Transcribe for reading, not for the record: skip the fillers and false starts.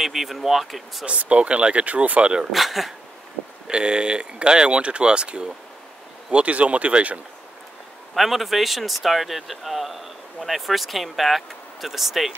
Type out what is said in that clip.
Maybe even walking. So spoken like a true father. Guy, I wanted to ask you, what is your motivation? My motivation started when I first came back to the States.